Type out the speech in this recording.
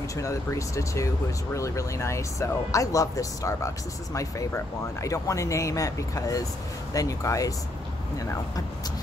To another barista too, who is really, really nice. So I love this Starbucks. This is my favorite one. I don't want to name it because then you guys, you know,